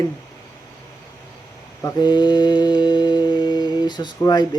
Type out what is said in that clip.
Paki-subscribe.